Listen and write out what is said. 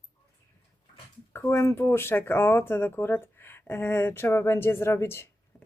Kłębuszek, o, to akurat trzeba będzie zrobić.